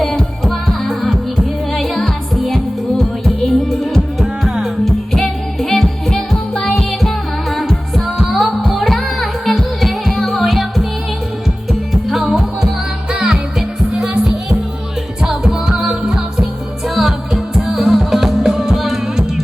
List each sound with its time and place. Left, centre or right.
0.0 s music: centre
6.5 s music: centre
6.7 s music: centre
12.0 s music: centre
13.1 s music: centre
15.2 s music: centre